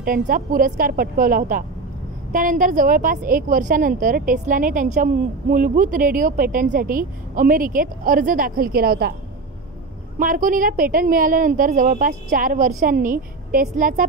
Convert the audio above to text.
पेटंटचा पुरस्कार पटकावला होता. त्यानंतर जवळपास एक वर्षानंतर टेस्लाने त्यांच्या मूलभूत रेडिओ पेटंटसाठी अमेरिकेत अर्ज दाखल केला होता. मार्कोनीला पेटंट मिळाल्यानंतर जवळपास 4 वर्षांनी टेस्लाचा.